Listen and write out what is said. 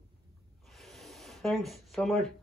Thanks so much.